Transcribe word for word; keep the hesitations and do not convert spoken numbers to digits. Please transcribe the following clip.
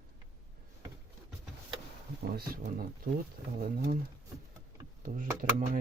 Ось вона тут, але нам дуже тримає.